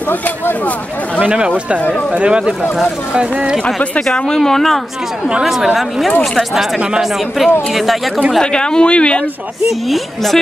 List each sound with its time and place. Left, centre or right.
0.1 s a man's voice: left
1.2 s speech: right
1.8 s speech: left
2.1 s speech: right
4.0 s speech: centre
5.4 s a woman's voice: centre
8.4 s speech: centre
9.7 s a woman's voice: centre